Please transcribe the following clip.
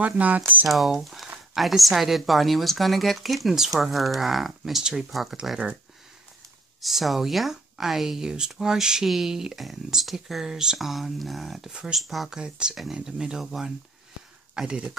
Whatnot, so I decided Bonnie was going to get kittens for her mystery pocket letter. So yeah, I used washi and stickers on the first pocket, and in the middle one I did a